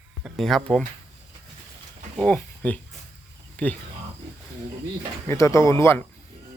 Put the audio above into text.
นี่ครับผม โอ้นี่ พี่ มีตัวโตอ้วน